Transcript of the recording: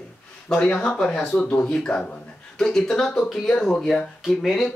और यहां पर है सो दो ही कार्बन है। तो इतना तो क्लियर हो गया कि मेरे।